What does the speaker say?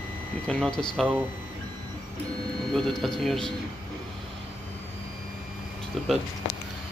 You can notice how good it adheres to the bed.